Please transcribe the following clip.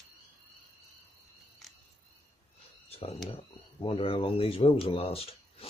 It's opened up. Wonder how long these wheels will last.